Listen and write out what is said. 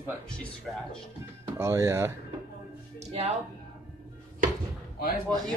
But she scratched. Oh yeah. Yeah. Why is Well, you.